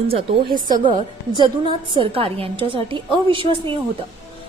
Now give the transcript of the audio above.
जातो, हे सगळं जदुनाथ सरकार यांच्यासाठी अविश्वसनीय होतं.